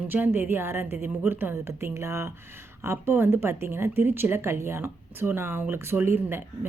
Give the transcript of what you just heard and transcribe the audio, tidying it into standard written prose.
5ஆம் தேதி 6ஆம் தேதி முகூர்த்தம் வந்து பார்த்தீங்களா? அப்போ வந்து பார்த்திங்கன்னா திருச்சியில் கல்யாணம். ஸோ நான் உங்களுக்கு சொல்லியிருந்தேன்.